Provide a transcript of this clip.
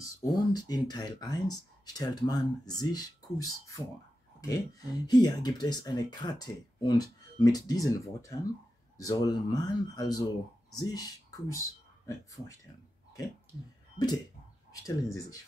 Und in Teil 1 stellt man sich kurz vor. Okay? Hier gibt es eine Karte und mit diesen Worten soll man also sich kurz vorstellen. Okay? Bitte stellen Sie sich.